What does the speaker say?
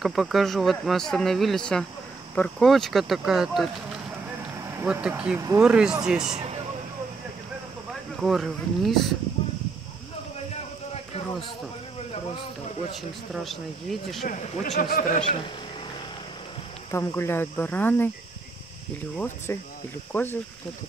Покажу, вот мы остановились, парковочка такая тут. Вот такие горы здесь. Горы вниз. Просто, просто очень страшно едешь, очень страшно. Там гуляют бараны, или овцы, или козы. Кто-то.